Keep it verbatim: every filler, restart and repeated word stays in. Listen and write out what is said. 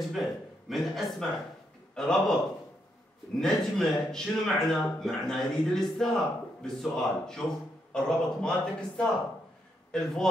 نجمه. من اسمع ربط نجمه شنو معناه؟ معناه يريد ال star بالسؤال. شوف الربط مالتك star. الفولت.